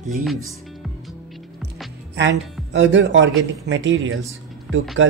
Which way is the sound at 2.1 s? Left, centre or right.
Right.